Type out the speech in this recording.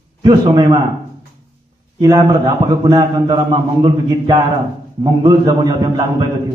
त्यो समयमा इलाम र झापाको कुना कन्दरामा मङ्गलको गीत गाएर मङ्गल जगाउने अभियान लागू भएको थियो।